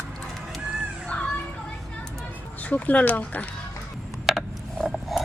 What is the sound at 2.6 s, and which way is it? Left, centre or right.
Speech, left.